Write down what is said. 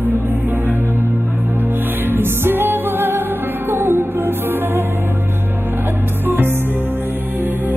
Les erreurs qu'on peut faire à trop s'aimer.